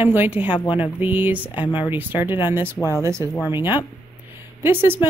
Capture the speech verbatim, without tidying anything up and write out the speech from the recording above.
I'm going to have one of these. I'm already started on this while this is warming up. This is my